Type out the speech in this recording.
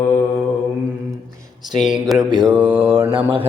ஸ்ரீ குருபியோ நமக.